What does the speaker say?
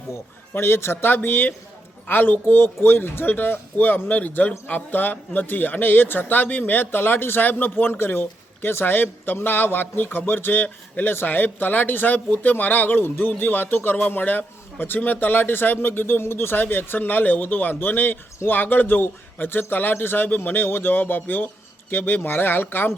પણ એ છતાં બી આ લોકો કોઈ રિઝલ્ટ, કોઈ અમને રિઝલ્ટ આપતા નથી. અને એ છતાં બી મેં તલાટી સાહેબને ફોન કર્યો કે સાહેબ, તમને આ વાતની ખબર છે? એટલે સાહેબ, તલાટી સાહેબ પોતે મારા આગળ ઊંધી ઊંધી વાતો કરવા માંડ્યા. પછી મેં તલાટી સાહેબને કીધું, મેં કીધું, સાહેબ, એક્શન ના લેવો તો વાંધો નહીં, હું આગળ જઉં. પછી તલાટી સાહેબે મને એવો જવાબ આપ્યો કે ભાઈ, મારે હાલ કામ.